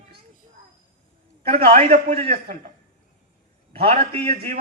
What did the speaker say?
కనుక ఆయుధ పూజ చేస్తుంటాం. భారతీయ జీవ.